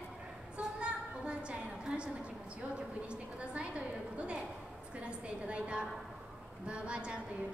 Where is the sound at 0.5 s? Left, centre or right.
Right.